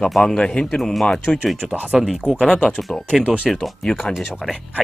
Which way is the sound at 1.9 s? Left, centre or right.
Centre.